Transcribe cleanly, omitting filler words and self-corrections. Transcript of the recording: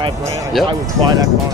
Grand, I would buy that car.